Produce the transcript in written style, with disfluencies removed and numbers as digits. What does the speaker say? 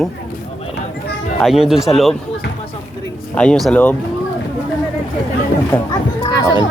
Ayaw nyo dun sa loob? Ayaw nyo sa loob? Okay.